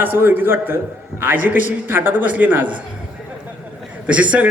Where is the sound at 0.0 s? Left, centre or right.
Right.